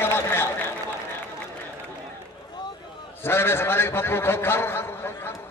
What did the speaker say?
Service Malik Pappu Khokhar.